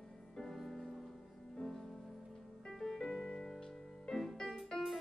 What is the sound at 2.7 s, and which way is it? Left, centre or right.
Music, centre.